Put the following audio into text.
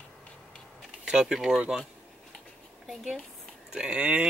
Tell people where we're going. Vegas. Dang.